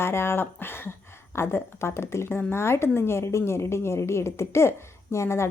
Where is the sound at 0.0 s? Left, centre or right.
Left.